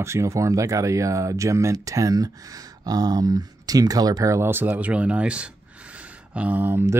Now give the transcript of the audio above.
Uniform. That got a Gem Mint 10 team color parallel, so that was really nice.